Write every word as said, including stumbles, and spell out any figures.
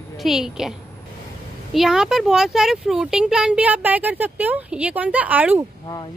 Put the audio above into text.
ठीक है। यहाँ पर बहुत सारे फ्रूटिंग प्लांट भी आप बाय कर सकते हो। ये कौन सा? आड़ू। हाँ।